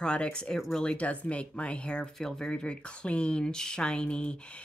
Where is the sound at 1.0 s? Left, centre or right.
Left.